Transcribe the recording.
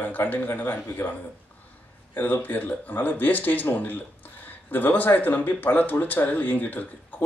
Container container அனுப்பி வைக்கிறானுங்க ஏதோ பேரில். அதனால் வேஸ்டேஜ்னு ஒன்றும் இல்லை. இந்த விவசாயத்தை நம்பி பல தொழிற்சாலைகள் இயங்கிட்டு இருக்குது.